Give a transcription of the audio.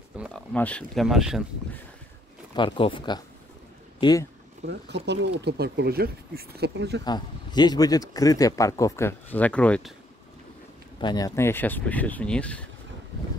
Для машин парковка. И Buraya kapalı otopark olacak. Üstü kapanacak. Здесь будет крытая парковка, закроют. Понятно, я сейчас спущусь вниз.